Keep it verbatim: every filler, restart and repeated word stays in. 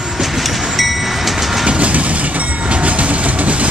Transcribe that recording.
(no speech)